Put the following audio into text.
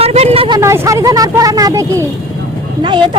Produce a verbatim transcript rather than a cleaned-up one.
করবেন না কেন, এই শাড়ি যেন আর পরা না দেখি। না, এ তো।